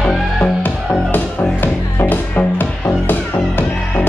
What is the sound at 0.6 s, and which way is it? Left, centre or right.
Music, left.